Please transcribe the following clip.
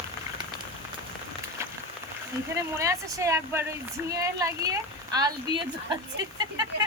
এখানে মনে আছে সে একবার ওই ঝিঙে লাগিয়ে আল দিয়ে যাচ্ছে।